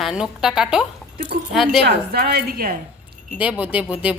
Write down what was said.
হ্যাঁ, নখটা কাটো। তুই খুব হ্যাঁ, দেবো। দাঁড়া, এদিকে আয়। দেবো দেবো দেবো।